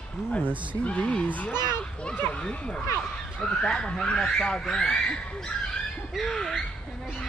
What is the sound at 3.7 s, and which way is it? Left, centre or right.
Speech, centre.